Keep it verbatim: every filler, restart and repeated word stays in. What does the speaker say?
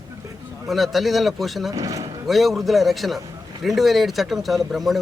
మన తల్లిదండ్రుల పోషణ, వయోవృద్ధుల రక్షణ రెండు వేల ఏడు చట్టం చాలా బ్రహ్మాండం.